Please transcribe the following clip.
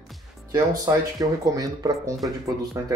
Que é um site que eu recomendo para compra de produtos na internet.